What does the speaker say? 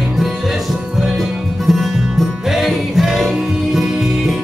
Me this way. Hey, hey.